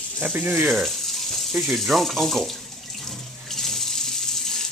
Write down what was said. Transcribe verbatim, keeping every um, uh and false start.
Happy New Year. Here's your drunk uncle.